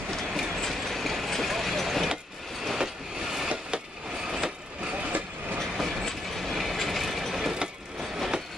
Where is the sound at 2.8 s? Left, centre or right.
Centre.